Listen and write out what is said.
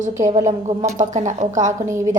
కేవలం గుమ్మం పక్కన ఒక ఆకుని ఈ విధంగా.